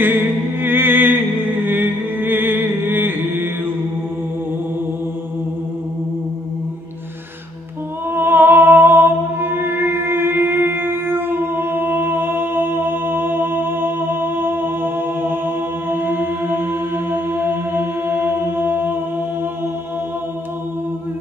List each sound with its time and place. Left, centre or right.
0.0 s music: right
1.6 s mantra: right
8.1 s music: right